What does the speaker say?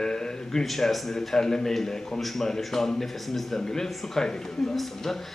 Gün içerisinde de terlemeyle, konuşmayla, şu an nefesimizden bile su kaybediyoruz aslında.